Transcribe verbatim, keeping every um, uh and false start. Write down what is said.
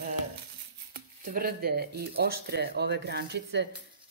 tvrde i oštre ove grančice.